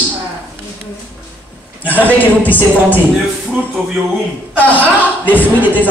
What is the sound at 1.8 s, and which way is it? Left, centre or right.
Speech, left.